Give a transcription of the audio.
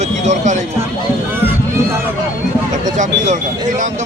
কি দরকার এই মুহূর্তে? একটা চাকরি দরকার। কি নাম?